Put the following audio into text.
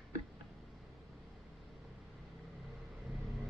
(no speech)